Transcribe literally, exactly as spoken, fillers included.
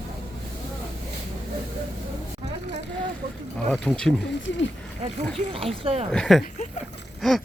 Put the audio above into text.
아, 동치미. 동치미. 네, 동치미 맛있어요.